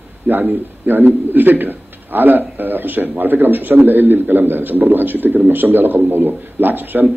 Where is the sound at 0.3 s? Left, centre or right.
Right.